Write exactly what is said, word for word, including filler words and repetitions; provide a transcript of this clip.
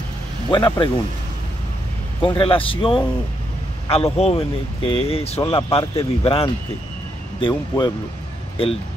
Buena pregunta. Con relación a los jóvenes, que son la parte vibrante de un pueblo, el